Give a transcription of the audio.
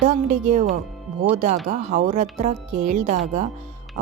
ಅಂಗಡಿಗೆ ಹೋದಾಗ ಅವ್ರ ಹತ್ರ ಕೇಳಿದಾಗ.